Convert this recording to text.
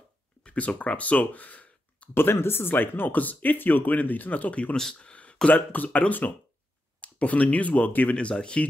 Piece of crap. So, but then this is like, no, because if you're going in the, you think that's okay, you're going to, because I don't know. But from the news we're given is that he